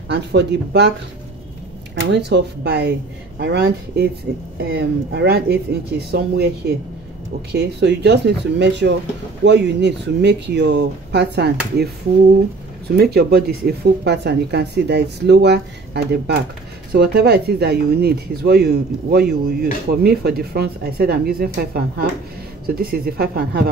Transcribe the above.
And for the back, I went off by around 8 inches somewhere here. Okay, so you just need to measure what you need to make your pattern a full, to make your bodice a full pattern. You can see that it's lower at the back. So whatever it is that you need is what you will use. For me, for the front, I said I'm using 5.5. So this is the 5.5.